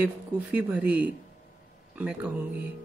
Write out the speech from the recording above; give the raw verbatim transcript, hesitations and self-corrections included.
बेवकूफ़ी भरी मैं कहूँगी।